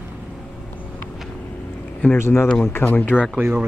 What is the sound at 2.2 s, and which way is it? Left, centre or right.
Speech, left.